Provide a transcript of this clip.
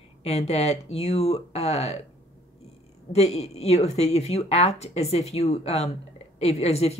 And that if you act as if you